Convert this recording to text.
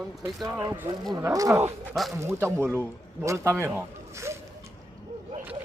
થઈ તો બોલ બોલ ના કર. હા, હું તો બોલું, બોલ તમે હો.